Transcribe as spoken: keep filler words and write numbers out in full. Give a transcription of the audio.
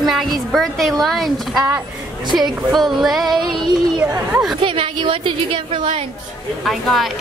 Maggie's birthday lunch at Chick-fil-A. Okay, Maggie, what did you get for lunch? I got